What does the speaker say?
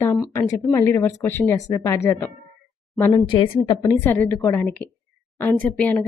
అని చెప్పి మళ్ళీ రివర్స్ క్వశ్చన్ చేస్తుంది పారిజాతం. మనం చేసిన తప్పుని సరిదిద్దుకోవడానికి అని చెప్పి అనగా.